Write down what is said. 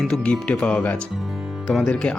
কিন্তু গিফটে পাওয়া গাছ। তোমাদেরকে।